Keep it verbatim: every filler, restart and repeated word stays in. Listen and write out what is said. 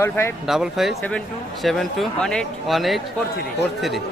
Double five Double five seven two seven two one eight one eight four three. Four three.